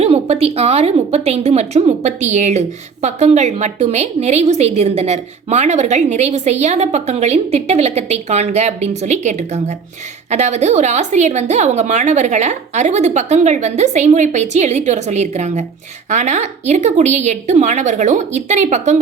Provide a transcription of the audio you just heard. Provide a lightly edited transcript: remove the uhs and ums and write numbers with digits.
36, 35 மற்றும் 37 பக்கங்கள் மட்டுமே நிறைவு செய்திருந்தனர். மாணவர்கள் நிறைவு செய்யாத பக்கங்களின் திட்ட விளக்கத்தை காண்க அப்படின்னு சொல்லி கேட்டிருக்காங்க. அதாவது ஒரு ஆசிரியர் வந்து அவங்க மாணவர்களை 60 பக்கங்கள் வந்து செய்முறை பயிற்சி எழுதிட்டு வர சொல்லியிருக்கிறாங்க. ஆனால் இருக்கக்கூடிய 8 மாணவர்களும் இத்தனை பக்கங்கள்